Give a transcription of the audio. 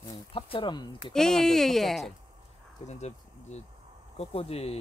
예, 탑처럼 이렇게 예. 그래서 이제 꺾꽂이.